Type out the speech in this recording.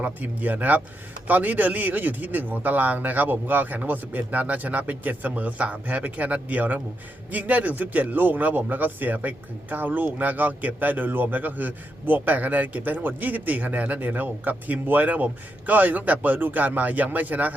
หรับทีมเยือนนะครับ ตอนนี้เดอรี่ก็อยู่ที่ 1 ของตารางนะครับผมก็แข่งทั้งหมด 11 นัดนะชนะไป 7 เสมอ 3 แพ้ไปแค่นัดเดียวนะครับผมยิงได้ถึง 17 ลูกนะครับผมแล้วก็เสียไปถึง 9 ลูกนะก็เก็บได้โดยรวมแล้วก็คือบวก 8 คะแนนเก็บได้ทั้งหมด 24 คะแนนนั่นเองนะครับผมกับทีมบ๊วยนะครับผมก็ตั้งแต่เปิดฤดูกาลมายังไม่ชนะ